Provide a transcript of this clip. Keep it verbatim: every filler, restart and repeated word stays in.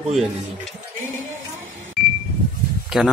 कोई है नहीं। क्या नाम?